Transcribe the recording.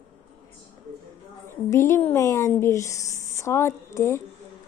Bilinmeyen bir saatte.